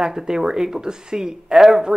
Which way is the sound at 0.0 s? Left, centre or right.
Centre.